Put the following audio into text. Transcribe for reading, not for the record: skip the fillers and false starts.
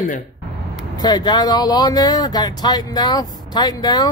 There. Okay, got it all on there. Got it tightened down.